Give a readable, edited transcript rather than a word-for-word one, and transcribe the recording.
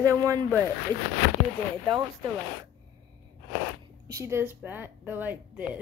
Other one, but if you do the adults, they're like, you see this back? They're like this.